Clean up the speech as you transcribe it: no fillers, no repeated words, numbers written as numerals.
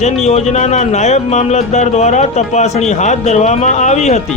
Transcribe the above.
જન યોજનાના નાયબ મામલતદાર દ્વારા તપાસણી હાથ ધરવામાં આવી હતી.